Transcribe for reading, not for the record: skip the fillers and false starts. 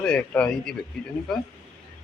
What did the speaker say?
একটা ই দিবে, কি জানি কয়।